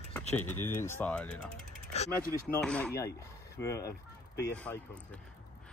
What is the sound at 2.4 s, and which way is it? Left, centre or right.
Speech, centre.